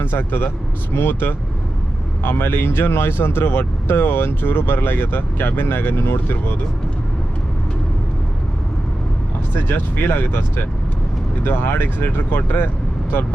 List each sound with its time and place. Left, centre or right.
0.0 s speech: left
9.6 s speech: left
11.4 s speech: left